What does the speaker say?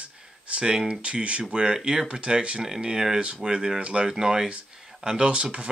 Saying you should wear ear protection in areas where there is loud noise, and also